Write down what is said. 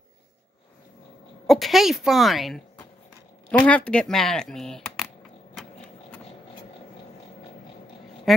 Okay, fine. Don't have to get mad at me. And